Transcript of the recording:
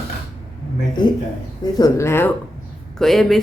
ไม่สนใจ ไม่สนแล้วโคเอไม่